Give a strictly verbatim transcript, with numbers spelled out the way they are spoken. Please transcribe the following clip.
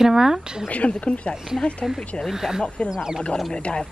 Around? Walking around the countryside. It's a nice temperature though, isn't it? I'm not feeling like, oh my god, I'm going to die of